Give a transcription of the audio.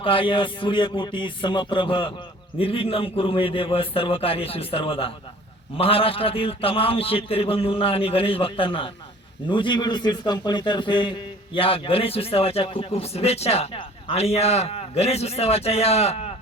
काय सूर्यकोटी समप्रभ, निर्विघ्नं कुरु मे देव सर्व कार्येषु सर्वदा. महाराष्ट्रातील तमाम शेतकरी बंधूंना आणि गणेश भक्तांना नुजीविडू सीड्स कंपनीतर्फे या गणेश उत्सवाच्या खूप खूप शुभेच्छा आणि या गणेश उत्सवाच्या या.